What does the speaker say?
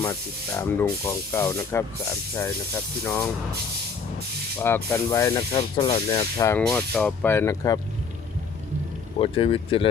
มาติดตามลุงของเก่านะครับสามชัยนะครับพี่น้อง ฝากกันไว้นะครับสำหรับแนวทางงวดต่อไปนะครับ โปรดใช้วิจาร